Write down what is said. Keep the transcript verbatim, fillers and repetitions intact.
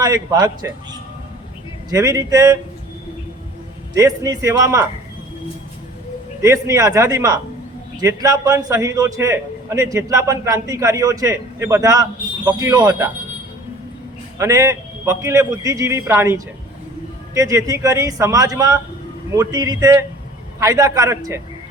એક ભાગ છે. જેવી રીતે દેશની સેવામાં, દેશની આઝાદીમાં જેટલા પણ શહીદો છે અને જેટલા પણ ક્રાંતિકારીઓ છે, એ બધા વકીલો હતા. અને વકીલ એ બુદ્ધિજીવી પ્રાણી છે કે જેથી કરી સમાજમાં મોટી રીતે ફાયદાકારક છે.